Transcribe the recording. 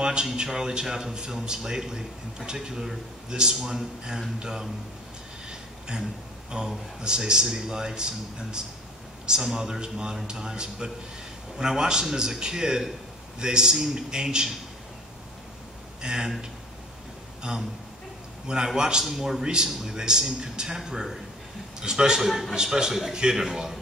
Watching Charlie Chaplin films lately, in particular this one and oh, let's say City Lights and some others, Modern Times, but when I watched them as a kid, they seemed ancient. And when I watched them more recently, they seemed contemporary. Especially the kid in a lot of